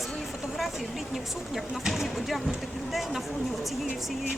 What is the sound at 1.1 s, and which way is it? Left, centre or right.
Speech, centre.